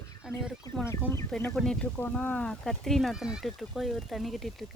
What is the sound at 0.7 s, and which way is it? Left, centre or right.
Speech, left.